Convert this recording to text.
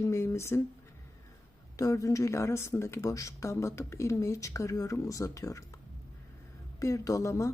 İlmeğimizin dördüncü ile arasındaki boşluktan batıp ilmeği çıkarıyorum, uzatıyorum. Bir dolama.